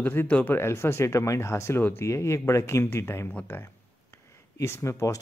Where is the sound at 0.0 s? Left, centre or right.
Left.